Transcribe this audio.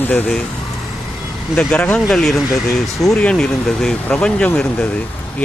இருந்தது, இந்த கிரகங்கள் இருந்தது, சூரியன் இருந்தது, பிரபஞ்சம் இருந்தது.